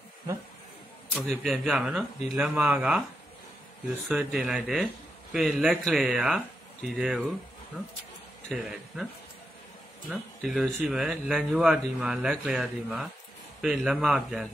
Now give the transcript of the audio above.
နော်။ Okay ပြန်ပြမယ်နော်။ဒီလက်မကဒီဆွဲတင်လိုက်တယ်။ပြီးလက်ကလေးကဒီထဲကိုနော်ထည့်လိုက်တယ်နော်။နော်ဒီလိုရှိမယ်။လက်ညှိုးကဒီမှာလက်ကလေးကဒီမှာပြီးလက်မပြန်။